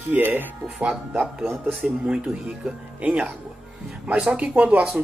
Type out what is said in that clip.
Que é o fato da planta ser muito rica em água. Mas só que quando o assunto